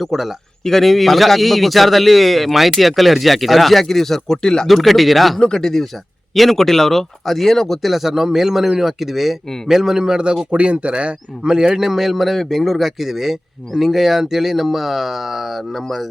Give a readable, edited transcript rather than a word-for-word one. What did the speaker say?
ಕೊಡಲ್ಲ. ಈಗ ನೀವು ಈ ಫಲಕ ಹಾಕ್ಬೇಕು. ವಿಚಾರದಲ್ಲಿ ಮಾಹಿತಿ ಹಕ್ಕಲ್ಲಿ ಅರ್ಜಿ ಹಾಕಿದ್ದೀರಾ? ಅರ್ಜಿ ಹಾಕಿದೀವಿ ಸರ್, ಕೊಟ್ಟಿಲ್ಲ. ದುಡ್ಡು ಕಟ್ಟಿದ್ದೀರಾ? ದುಡ್ಡು ಕಟ್ಟಿದೀವಿ ಸರ್. ಏನು ಕೊಟ್ಟಿಲ್ಲ ಅವರು? ಅದೇನೋ ಗೊತ್ತಿಲ್ಲ ಸರ್. ನಾವು ಮೇಲ್ಮನವಿನೂ ಹಾಕಿದ್ವಿ. ಮೇಲ್ಮನವಿ ಮಾಡಿದಾಗ ಕೊಡಿ ಅಂತಾರೆ. ಆಮೇಲೆ ಎರಡನೇ ಮೇಲ್ಮನವಿ ಬೆಂಗಳೂರಿಗೆ ಹಾಕಿದೀವಿ. ನಿಂಗಯ್ಯ ಅಂತೇಳಿ ನಮ್ಮ ನಮ್ಮ.